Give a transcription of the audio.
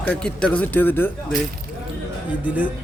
കിറ്റൊക്കെ set ചെയ്തിട്ട് ദേ ഇതിൽ.